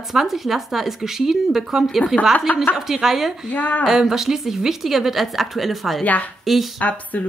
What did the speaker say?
20 Laster, ist geschieden, bekommt ihr Privatleben nicht auf die Reihe, was schließlich wichtiger wird als der aktuelle Fall. Ja, absolut.